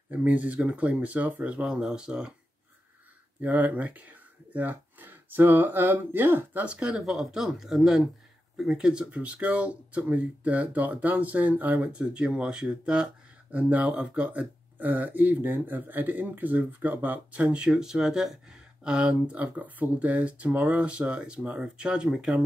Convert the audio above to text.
It means he's going to clean my sofa as well now, so you're all right, Mick. Yeah. So, yeah, that's kind of what I've done. And then picked my kids up from school, took my daughter dancing. I went to the gym while she did that. And now I've got an evening of editing because I've got about 10 shoots to edit. And I've got full days tomorrow, so it's a matter of charging my camera.